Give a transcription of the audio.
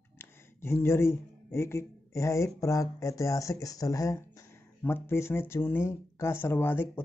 झिंझरी यह एक प्राग ऐतिहासिक स्थल है। मध्य प्रदेश में चूने का सर्वाधिक।